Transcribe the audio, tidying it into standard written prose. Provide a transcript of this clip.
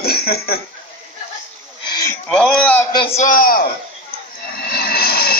Vamos lá, pessoal!